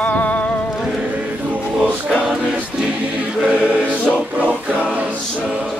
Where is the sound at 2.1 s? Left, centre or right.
Centre.